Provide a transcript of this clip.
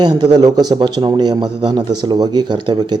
ಹಂತದ ಲೋಕಸಭಾ ಚುನಾವಣೆಯ ಮತದಾನದ ಸಲುವಾಗಿ ಕರ್ತವ್ಯಕ್ಕೆ.